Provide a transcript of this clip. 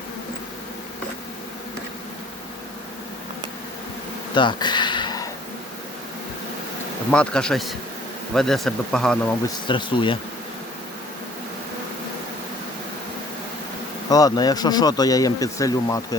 Так. Матка щось веде себе погано, мабуть, стресує. Ладно, якщо що, то я їм підселю матку.